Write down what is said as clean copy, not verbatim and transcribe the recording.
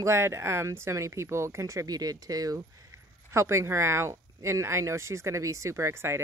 I'm glad so many people contributed to helping her out, and I know she's going to be super excited.